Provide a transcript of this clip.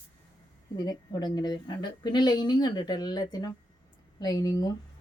ഇതിന് ഇവിടെ ഇങ്ങനെ വരുന്നുണ്ട്. പിന്നെ ലൈനിങ് ഉണ്ട് കേട്ടോ, എല്ലാത്തിനും ലൈനിങ്ങും.